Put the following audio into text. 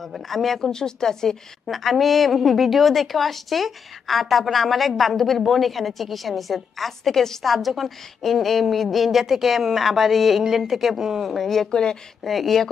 হবে না। আমি এখন সুস্থ আছি। আমি ভিডিও দেখেও আসছি, আর তারপরে আমার এক বান্ধবীর বোন এখানে চিকিৎসা নিছে। আজ থেকে স্যার যখন ইন্ডিয়া থেকে আবার ইংল্যান্ড থেকে ইয়ে করে।